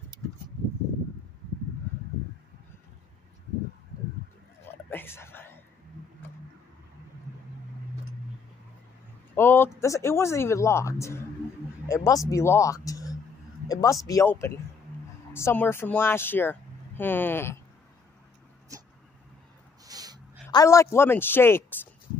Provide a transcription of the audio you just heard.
Oh, it wasn't even locked. It must be locked. It must be open. Somewhere from last year. I like lemon shakes.